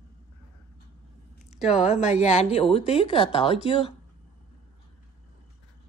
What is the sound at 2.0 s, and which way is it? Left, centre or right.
A woman's voice, centre.